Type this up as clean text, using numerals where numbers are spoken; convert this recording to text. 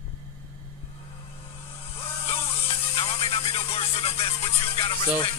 So